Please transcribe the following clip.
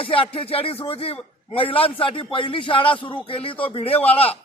1848 रोजी महिलांसाठी पहिली शाळा सुरू केली, तो भिडेवाडा.